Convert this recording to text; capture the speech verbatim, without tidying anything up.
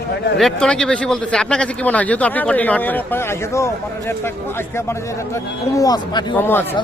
Rate তো নাকি বেশি বলতেছে, আপনার কাছে কি মনে হয়, যেহেতু আপনি কন্টিনিউ হাট করেন? আইসে তো মানে রেটটা আজকে মানে রেটটা কমও আছে, পাটিও কমও আছে।